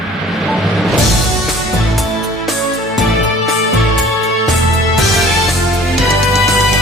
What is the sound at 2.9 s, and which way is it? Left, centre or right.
Music, centre.